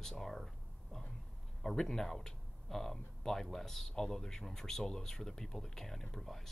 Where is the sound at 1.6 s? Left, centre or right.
Centre.